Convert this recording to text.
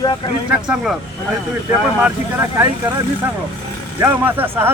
मी चक सांगलो आणि तुम्ही पेपर मार्ची करा, काही करा, मी सांगलो. जेव्हा माझा सहा.